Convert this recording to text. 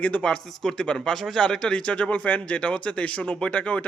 কিন্তু পারচেস করতে পারেন। পাশাপাশি আরেকটা রিচার্জেবল ফ্যান যেটা হচ্ছে 2390 টাকা, ওইটা।